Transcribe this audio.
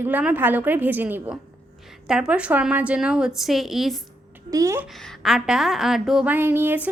এগুলো আমরা ভালো করে ভেজে নিব। তারপর শর্মার জন্য হচ্ছে ইস্ট দিয়ে আটা ডো বানিয়ে নিয়েছে।